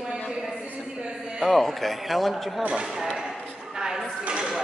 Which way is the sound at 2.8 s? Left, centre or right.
Centre.